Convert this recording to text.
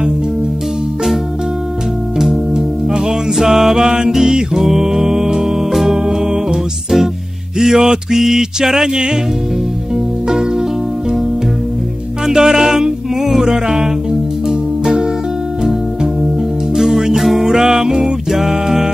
Aho nzaba ndi hose iyo twicaranye, andora murora, tunyura mu bya.